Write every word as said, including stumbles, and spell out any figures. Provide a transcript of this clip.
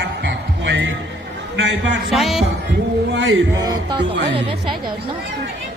ปากถวย ในบ้านบ้านปากถวยพร้อม ด้วย Tao có bé sai giờ nó.